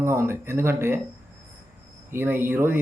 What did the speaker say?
ఉంది. ఎందుకంటే ఈయన ఈరోజు.